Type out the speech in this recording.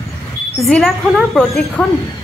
জিলাখনৰ প্ৰতিখন।